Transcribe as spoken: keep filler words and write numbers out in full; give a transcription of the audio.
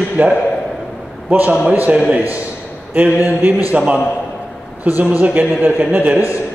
Türkler boşanmayı sevmeyiz. Evlendiğimiz zaman kızımızı gelin ederken ne deriz?